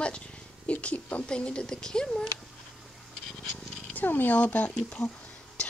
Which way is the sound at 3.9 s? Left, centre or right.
Left.